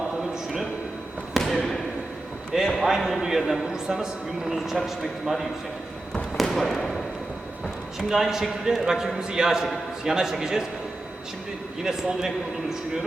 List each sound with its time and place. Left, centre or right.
1.4 s basketball bounce: centre
2.5 s a man's voice: centre
6.3 s basketball bounce: centre
7.9 s a man's voice: centre
11.8 s a man's voice: centre